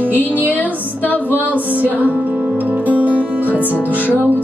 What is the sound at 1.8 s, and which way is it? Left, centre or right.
Music, right.